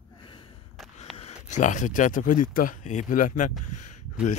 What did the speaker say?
És láthatjátok, hogy itt a épületnek.